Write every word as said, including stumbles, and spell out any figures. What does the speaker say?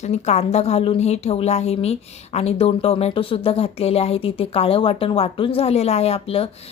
आणि कांदा घालून हे ठेवलं आहे मी आणि दोन टोमॅटोसुद्धा घातलेले आहेत. इथे काळं वाटण वाटून झालेलं आहे आपलं.